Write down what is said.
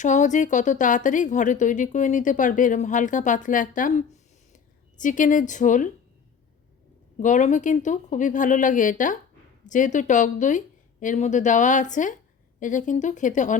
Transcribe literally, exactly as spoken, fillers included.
সহজেই কত তাড়াতাড়ি ঘরে তৈরি করে নিতে পারবে এরকম হালকা পাতলা একটা চিকেনের ঝোল। গরমে কিন্তু খুবই ভালো লাগে এটা, যেহেতু টক দই এর মধ্যে দেওয়া আছে, এটা কিন্তু খেতে অনেক।